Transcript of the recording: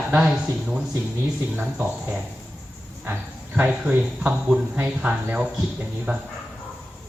ได้สิ่งนู้นสิ่งนี้สิ่งนั้นตอบแทน อ่ะใครเคยทำบุญให้ทานแล้วคิดอย่างนี้บ้าง?